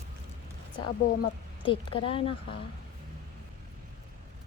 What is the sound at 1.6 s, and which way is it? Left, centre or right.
Speech, centre.